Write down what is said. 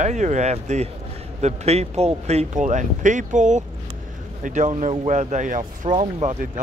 There you have the people, people and people. I don't know where they are from, but it